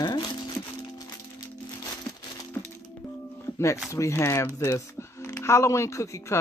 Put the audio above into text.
Next, we have this Halloween cookie